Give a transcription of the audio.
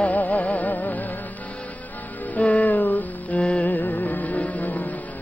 Eu sei.